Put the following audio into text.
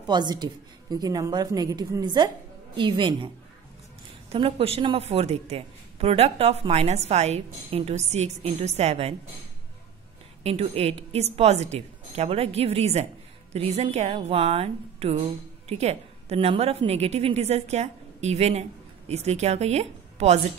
Positive, क्योंकि number of negative integer even है। तो हम लोग क्वेश्चन नंबर 4 देखते हैं। Product of -5 into 6 into 7 into 8 is positive. क्या बोल रहा है? Give reason. तो रीजन क्या है? 1 2, ठीक है। तो number of negative integers क्या है? इवन है, इसलिए क्या होगा? ये पॉजिटिव।